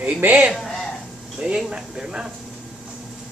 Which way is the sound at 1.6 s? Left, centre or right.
Centre.